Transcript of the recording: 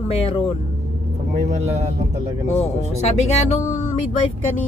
Meron. Pag may malala lang talaga na Oo. sitwasyon. Sabi nga nung midwife kanina,